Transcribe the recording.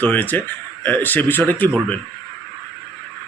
হয়েছে, সে বিষয়টা কি বলবেন?